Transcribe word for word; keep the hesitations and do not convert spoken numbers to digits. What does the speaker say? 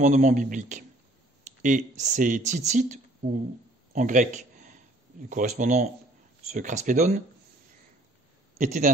Commandement biblique. Et ces tzitzit, ou en grec correspondant ce craspédon, étaient un